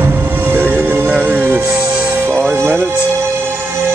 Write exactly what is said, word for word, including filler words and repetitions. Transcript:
Five minutes.